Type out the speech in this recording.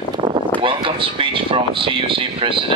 Welcome speech from CUC President.